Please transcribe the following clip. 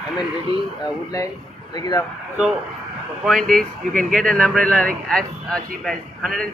MN Reddy, Woodlands. So the point is, you can get an umbrella like as cheap as 100.